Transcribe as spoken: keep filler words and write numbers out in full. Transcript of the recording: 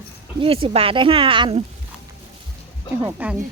ยี่สิบบาทได้ห้าอันได้หกอัน